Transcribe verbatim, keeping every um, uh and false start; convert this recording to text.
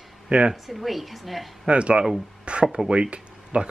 Yeah. It's been a week, hasn't it? That was like a proper week. Like